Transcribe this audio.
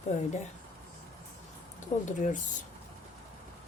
Böyle dolduruyoruz.